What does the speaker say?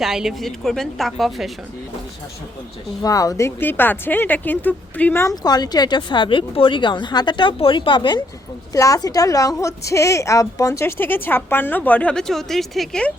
চাইলে ভিজিট করবেন তাকওয়া ফ্যাশন। ওয়াও, দেখতেই পাচ্ছেন এটা কিন্তু প্রিমিয়াম কোয়ালিটির একটা ফ্যাব্রিক, পরি গাউন। হাতাটাও পরি পাবেন, প্লাস এটা লং হচ্ছে 50 থেকে 56, বডি হবে 34 থেকে।